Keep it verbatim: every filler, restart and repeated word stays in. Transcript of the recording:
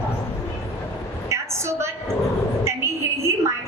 त्याचसोबत त्यांनी हेही माय.